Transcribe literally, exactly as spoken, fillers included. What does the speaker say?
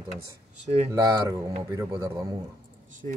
Entonces. Sí. Largo, como piropo tartamudo. Sí.